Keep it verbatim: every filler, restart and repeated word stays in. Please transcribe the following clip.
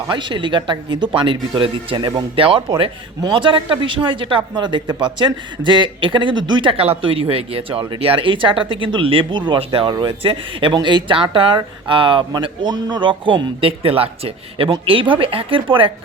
হয়, সেই লিগারটাকে কিন্তু পানির ভিতরে দিচ্ছেন এবং দেওয়ার পরে মজার একটা বিষয় যেটা আপনারা দেখতে পাচ্ছেন যে এখানে কিন্তু দুইটা কালার তৈরি হয়ে গিয়েছে অলরেডি। আর এই চাটাতে কিন্তু লেবুর রস দেওয়া রয়েছে এবং এই চাটার আহ, মানে অন্য রকম দেখতে লাগছে এবং এইভাবে একের পর এক।